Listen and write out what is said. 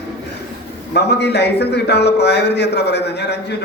നമുക്ക് ഈ ലൈസൻസ് കിട്ടാനുള്ള പ്രായപരിധി എത്ര പറയുന്നത്? ഞാൻ 5 മിനിറ്റ്.